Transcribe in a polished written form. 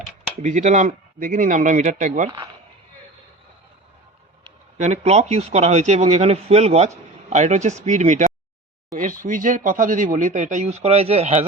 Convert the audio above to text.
Digital দেখে নিন আমরা মিটারটা একবার। এখানে ক্লক ইউজ করা হয়েছে এবং এখানে ফুয়েল গজ, আর এটা হচ্ছে স্পিড মিটার। এর সুইচের কথা যদি বলি, তো এটা ইউজ করা হয়েছে।